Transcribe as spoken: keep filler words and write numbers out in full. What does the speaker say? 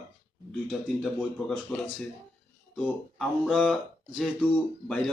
দুইটা তিনটা বই প্রকাশ করেছে। তো আমরা যেহেতু বাইরে।